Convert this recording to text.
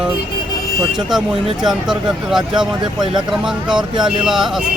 स्वच्छता मोहिमेच्या अंतर्गत राज्यामध्ये पहिल्या क्रमांकावरती आलेला असता.